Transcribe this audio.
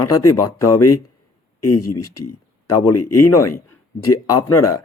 কাঁটাতে বাঁধতে হবে এই জিনিসটি। তা বলে এই নয় যে আপনারা।